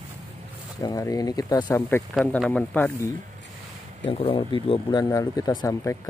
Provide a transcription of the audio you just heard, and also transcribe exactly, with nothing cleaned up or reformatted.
Yang hari ini kita sampaikan tanaman padi yang kurang lebih dua bulan lalu kita sampaikan.